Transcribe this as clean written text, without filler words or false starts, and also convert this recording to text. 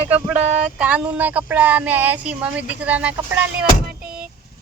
કપડા, કાનુના કપડા. અમે આવ્યા છીએ મમ્મી દીકરાના કપડા લેવા માટે.